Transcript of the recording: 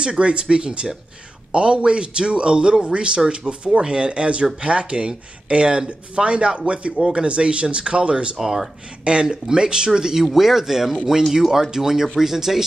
Here's a great speaking tip. Always do a little research beforehand as you're packing and find out what the organization's colors are and make sure that you wear them when you are doing your presentation.